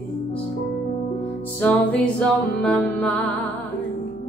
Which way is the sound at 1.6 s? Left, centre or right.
Centre.